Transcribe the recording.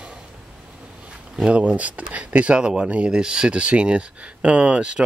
The other one's this other one here, this Psittacina. Oh, it's